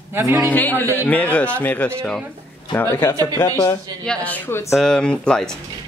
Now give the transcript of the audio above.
Hebben jullie alleen Meer rust wel. Nou, ik ga even preppen. Ja, is goed. Light.